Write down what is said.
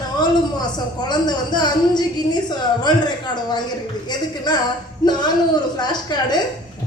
4 மாதம் குழந்தை வந்து 5 Guinness world record வாங்கியிருக்குது. எதுக்குன்னா 400 ஃப்ளாஷ் கார்டு.